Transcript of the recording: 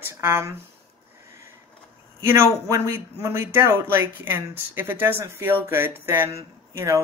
You know, when we doubt, like, and if it doesn't feel good, then, you know,